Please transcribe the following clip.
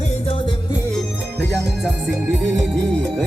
ให้เจ้าเต็มที่แต่ยังจำสิ่งดีๆที่เคย